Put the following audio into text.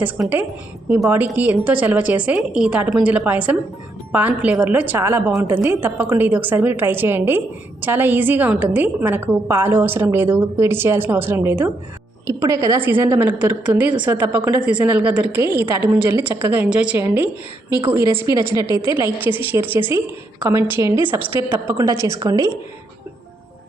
చేసుకుంటే మీ బాడీకి ఎంతో చలువ చేసే ఈ తాటిముంజల పాయసం పాన్ ఫ్లేవర్లో చాలా బాగుంటుంది. తప్పకుండా ఇది ఒకసారి మీరు ట్రై చేయండి. చాలా ఈజీగా ఉంటుంది. మనకు పాలు అవసరం లేదు, వేడి చేయాల్సిన అవసరం లేదు. ఇప్పుడే కదా సీజన్లో మనకు దొరుకుతుంది. సో తప్పకుండా సీజనల్గా దొరికే ఈ తాటి ముంజల్ని చక్కగా ఎంజాయ్ చేయండి. మీకు ఈ రెసిపీ నచ్చినట్టయితే లైక్ చేసి, షేర్ చేసి, కామెంట్ చేయండి. సబ్స్క్రైబ్ తప్పకుండా చేసుకోండి.